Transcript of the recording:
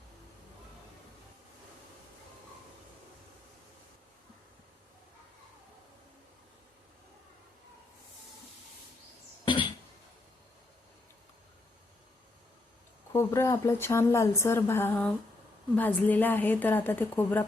खोबरं आपलं छान लालसर भाजलेलं आहे. तर आता ते खोबरं.